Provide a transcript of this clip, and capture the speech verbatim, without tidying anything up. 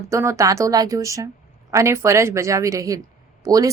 ભક્તોનો તાંતો લાગ્યો છે અને ફરજ બજાવી રહેલ પોલીસ.